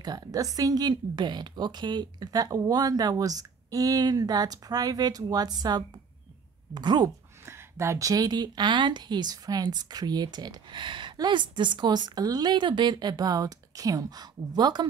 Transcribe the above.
The singing bird, okay, that one that was in that private WhatsApp group that JD and his friends created. Let's discuss a little bit about Kim. Welcome.